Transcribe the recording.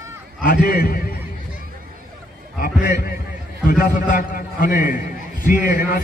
આજે આપણે પ્રજાસત્તાક અને સીએ.